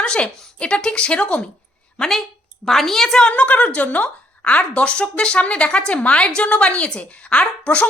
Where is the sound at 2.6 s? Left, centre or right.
Centre.